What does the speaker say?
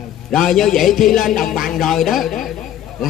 Rồi như vậy khi lên đồng bằng rồi đó là.